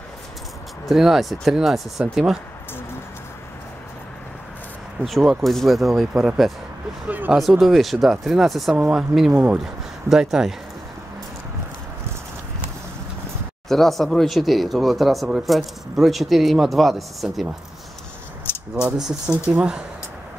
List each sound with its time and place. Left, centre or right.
0.8 s speech: centre
5.0 s speech: centre
7.1 s a sound: right
7.3 s speech: centre
9.3 s speech: right
10.0 s speech: centre
13.7 s speech: centre
18.5 s a sound: left
18.9 s speech: centre